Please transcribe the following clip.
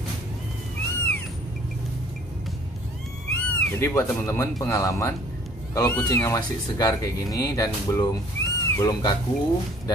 Jadi buat teman-teman pengalaman, kalau kucingnya masih segar kayak gini dan belum kaku.